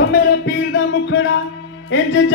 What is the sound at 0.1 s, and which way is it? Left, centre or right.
Music, left.